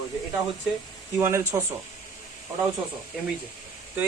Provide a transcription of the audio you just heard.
এটা হচ্ছে T1-এর 600, ওটাও 600 এমবিজে। তো।